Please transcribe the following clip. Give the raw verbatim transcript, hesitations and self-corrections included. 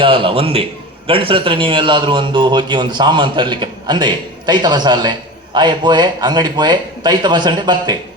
ಅಲ್ಲ ಒಂದೇ. ಗಂಡಸ್ರ ಹತ್ರ ನೀವೆಲ್ಲಾದ್ರೂ ಒಂದು ಹೋಗಿ ಒಂದು ಸಾಮಾನು ತರಲಿಕ್ಕೆ ಅಂದೆ ತೈತ ಬಸ ಅಲ್ಲೇ ಆಯೆ ಪೋಯೆ ಅಂಗಡಿ ಪೋಯೆ ತೈತ ಬಸಂಡೆ ಬತ್ತೆ.